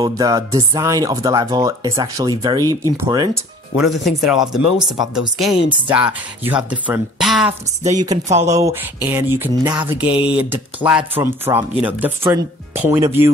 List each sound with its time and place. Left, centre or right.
0.0 s speech: centre
3.7 s speech: centre